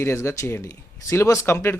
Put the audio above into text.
సీరియస్గా చేయండి. Syllabus complete.